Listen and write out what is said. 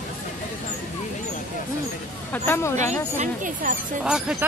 खत्म हो रहा है ना ठंड के हिसाब से। और खत्म।